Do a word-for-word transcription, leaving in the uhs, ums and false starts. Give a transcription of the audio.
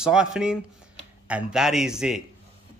Siphoning, and that is it.